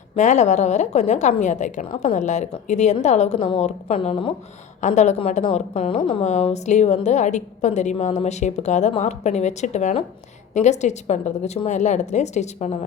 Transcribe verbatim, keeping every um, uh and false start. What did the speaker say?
மேலே வர வர கொஞ்சம் கம்மியாக தைக்கணும், அப்போ நல்லாயிருக்கும். இது எந்த அளவுக்கு நம்ம ஒர்க் பண்ணணுமோ அந்த அளவுக்கு மட்டும்தான் ஒர்க் பண்ணணும். நம்ம ஸ்லீவ் வந்து அடிப்போம் தெரியுமா, நம்ம ஷேப்புக்கு, அதை மார்க் பண்ணி வச்சுட்டு வேணும் நீங்கள் ஸ்டிச் பண்ணுறதுக்கு. சும்மா எல்லா இடத்துலையும் ஸ்டிச் பண்ண வேணாம்.